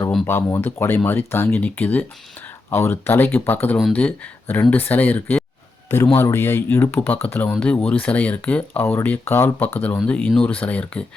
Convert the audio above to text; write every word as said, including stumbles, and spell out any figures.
பாம்பு வந்து கொடை மாதிரி தாங்கி நிற்கிது. அவர் தலைக்கு பக்கத்தில் வந்து ரெண்டு சிலை இருக்குது. பெருமாளுடைய இடுப்பு பக்கத்தில் வந்து ஒரு சிலை இருக்குது. அவருடைய கால் பக்கத்தில் வந்து இன்னொரு சிலை இருக்குது.